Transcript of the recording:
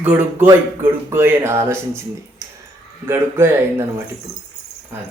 గొడుగ్గోయ్ గొడుగ్గోయ్ అని ఆలోచించింది. గడుగ్గోయ్ అయిందనమాట ఇప్పుడు. అది.